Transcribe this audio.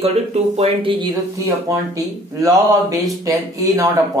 Equal to 2.03 upon T log of base 10 A naught upon.